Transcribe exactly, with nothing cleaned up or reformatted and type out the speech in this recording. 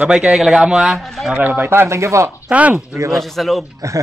Bye-bye kay kalagaan mo ha. Okay, bye-bye. Tang, thank you po. Tang! Doon siya sa loob.